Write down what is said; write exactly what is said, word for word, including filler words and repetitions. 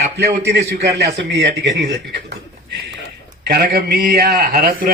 आपल्या वतीने स्वीकारले असं मी या ठिकाणी जाहीर करतो, कारण का मी या हारातुरा.